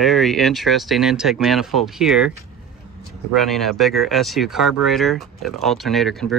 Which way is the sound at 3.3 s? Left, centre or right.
Centre.